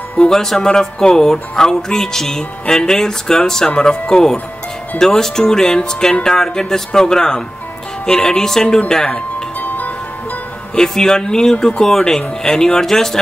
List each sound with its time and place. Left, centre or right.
0.2 s speech: centre
9.6 s music: left
10.7 s speech: centre